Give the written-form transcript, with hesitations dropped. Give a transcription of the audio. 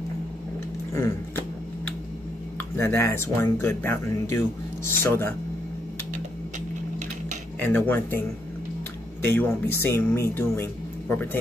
Now that is one good Mountain Dew soda. And the one thing that you won't be seeing me doing or